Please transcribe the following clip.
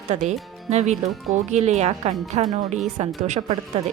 ನವಿಲು ಕೋಗಿಲೆಯ ಕಂಠ ನೋಡಿ ಸಂತೋಷ ಪಡುತ್ತದೆ.